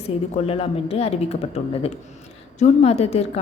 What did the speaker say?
செய்து கொள்ளலாம் என்று அறிவிக்கப்பட்டுள்ளது. ஜூன் மாதத்திற்கான.